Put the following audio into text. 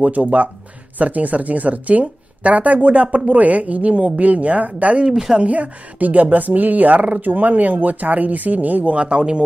Gue coba searching, searching, searching. Ternyata gue dapet bro ya, ini mobilnya dari dibilangnya 13 miliar. Cuman yang gue cari di sini, gue nggak tahu nih.